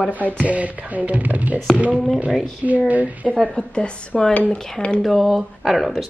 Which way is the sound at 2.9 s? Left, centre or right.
Right.